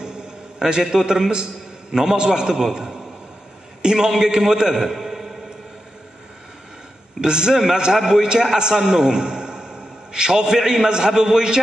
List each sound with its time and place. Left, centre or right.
0.0 s a sound: right
1.9 s a man's voice: centre
3.8 s a man's voice: right
7.2 s a man's voice: right